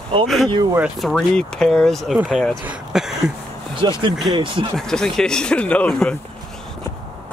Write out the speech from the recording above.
Only you wear 3 pairs of pants. Just in case. Just in case you didn't know, bro.